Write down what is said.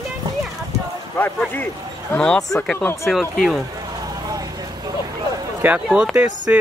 Vai, pode ir. Nossa, o que aconteceu aqui, mano? O que aconteceu?